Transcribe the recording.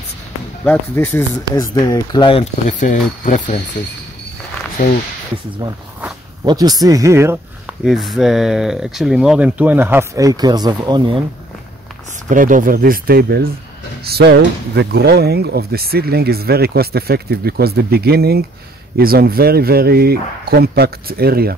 But this is as the client preferences. So this is one. What you see here is actually more than 2.5 acres of onion spread over these tables. So the growing of the seedling is very cost effective because the beginning is on very, very compact area.